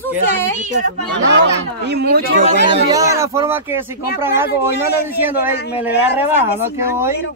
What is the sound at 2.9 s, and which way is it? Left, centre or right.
Speech, centre.